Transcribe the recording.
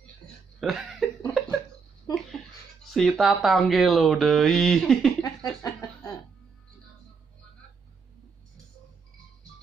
Si Tatang gelo deui.